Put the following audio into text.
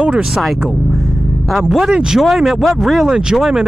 Motorcycle. What enjoyment, what real enjoyment